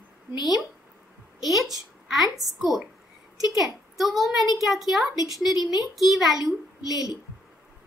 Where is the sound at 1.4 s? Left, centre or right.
Centre.